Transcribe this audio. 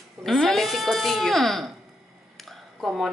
Porque sale picotillo. Como